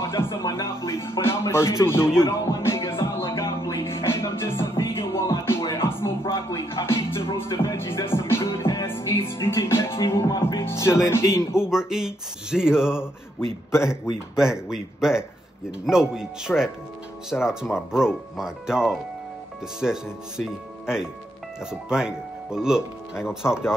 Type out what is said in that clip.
That's a monopoly, but I'ma First two, do you. All my niggas oligopoly, and I'm just a vegan while I do it. I smoke broccoli, I keep to roasted veggies. That's some good ass eats. You can catch me with my bitch chilling, eating Uber Eats. Yeah, we back, we back, we back. You know we trapping. Shout out to my bro, my dog, The Session CA. That's a banger. But look, I ain't gonna talk y'all.